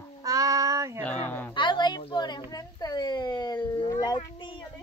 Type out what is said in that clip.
Ah, algo ahí por enfrente del altillo.